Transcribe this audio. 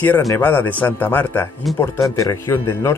Sierra Nevada de Santa Marta, importante región del norte.